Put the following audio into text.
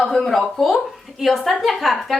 Nowym roku. I ostatnia kartka,